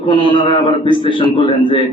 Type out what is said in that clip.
তখন ওনারা আবার বিশ্লেষণ করলেন যে।